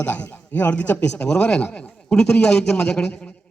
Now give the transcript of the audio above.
आहे. हे हळदीचा पेस्ट आहे, बरोबर आहे ना? कुणीतरी या एक जण माझ्याकडे.